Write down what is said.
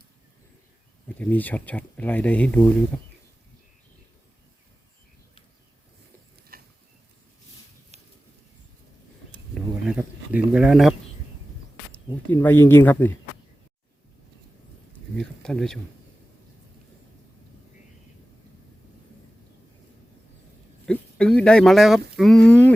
ก็จะมีช็อตอะไรได้ให้ดูนะครับ ดูกันนะครับ ดึงไปแล้วนะครับ โอ้กินไวจริงๆครับนี่ เห็นไหมครับท่านผู้ชม ได้มาแล้วครับ